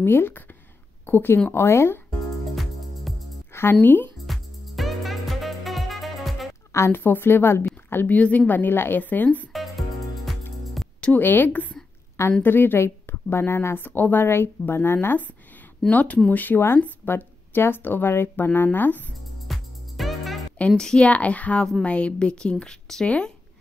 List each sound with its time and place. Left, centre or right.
0.0 s speech: left
2.5 s music: centre
3.8 s speech: left
4.3 s music: centre
6.9 s speech: left
9.5 s music: centre
11.1 s speech: left
19.4 s music: centre
20.7 s speech: centre